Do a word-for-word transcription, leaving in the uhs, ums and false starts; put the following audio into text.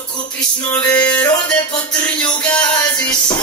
Kupiš nove, jer ovde po trnju gaziš.